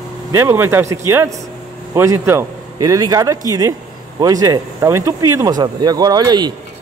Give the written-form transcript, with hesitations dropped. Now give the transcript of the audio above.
Lembra como é que tava isso aqui antes? Pois então, ele é ligado aqui, né? Pois é, tava entupido, moçada. E agora olha aí.